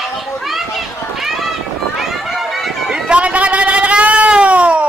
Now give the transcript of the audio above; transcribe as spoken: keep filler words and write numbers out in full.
Itang, itang, itang, itang, itang.